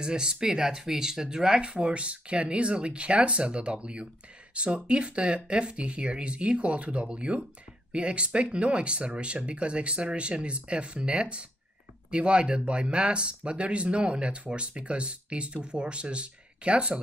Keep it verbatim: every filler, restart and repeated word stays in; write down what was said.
Is a speed at which the drag force can easily cancel the W. So if the F T here is equal to W, we expect no acceleration because acceleration is F net divided by mass, but there is no net force because these two forces cancel.